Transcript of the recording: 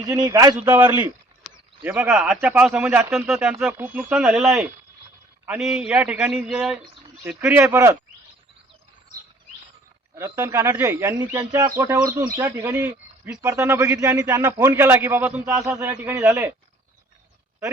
विजेनी गाय सुद्धा वारली. हे बघा, आजच्या पावसामध्ये अत्यंत त्यांचं खूप नुकसान झालेलं आहे. आणि या ठिकाणी जे शेतकरी आहे परत रतन कानडजे यांनी त्यांच्या कोठ्यावरतून त्या ठिकाणी वीज पडताना बघितली आणि त्यांना फोन केला की बाबा, तुमचं असं असं या ठिकाणी झाले. तरी.